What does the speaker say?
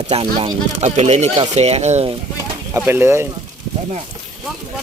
อาจารย์วัง เอาไปเลยนี่กาแฟ เออ เอาไปเลย ได้มา